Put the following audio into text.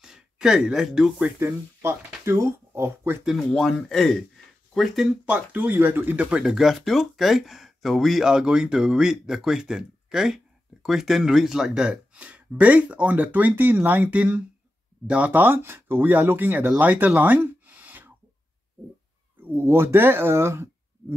Okay, let's do question part 2 of question 1A. Question part 2, you have to interpret the graph too, okay? So we are going to read the question, okay? The question reads like that. Based on the 2019 data, so we are looking at the lighter line. Was there a